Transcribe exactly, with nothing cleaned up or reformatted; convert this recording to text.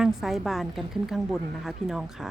นั่งไซบานกันขึ้นข้างบนนะคะ พี่น้องค่ะ